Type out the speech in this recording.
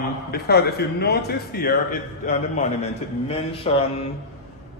Because if you notice here, on the monument, it mentioned